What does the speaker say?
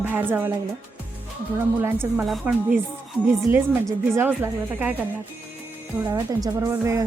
बाहेर जावं लागलं. थोडं मुलांच्यात मला पण भिजलेच, म्हणजे भिजावंच लागलं, तर काय करणार. थोडा वेळ त्यांच्याबरोबर वेळ.